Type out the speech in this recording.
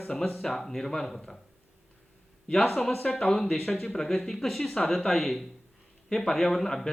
समस्या निर्माण होतात. या समस्या टाळून देशाची प्रगती कशी साधता येईल हे पर्यावरण अभ्यास.